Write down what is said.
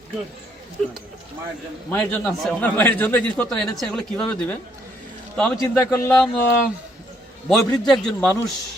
মায়ের জন্য আছে, ওনার মায়ের জন্য এই জিনিসপত্র এনেছে, এগুলো কিভাবে দিবেন? তো আমি চিন্তা করলাম বয়োবৃদ্ধ একজন মানুষ।